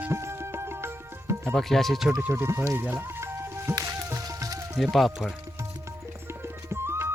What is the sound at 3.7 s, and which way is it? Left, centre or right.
Music, right.